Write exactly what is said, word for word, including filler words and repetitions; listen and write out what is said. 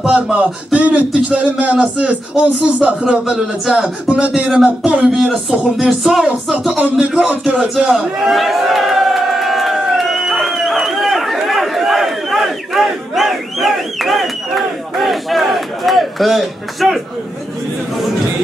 Aparma. Deyir etdikləri mənasız, onsuz da axır əvvəl öləcəm. Buna deyirəm, mən boyu bir yerə soxum, deyir, sox, zatı underground görəcəm. Hey.